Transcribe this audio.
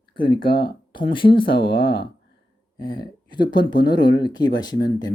그러니까 통신사와 휴대폰 번호를 기입하시면 됩니다.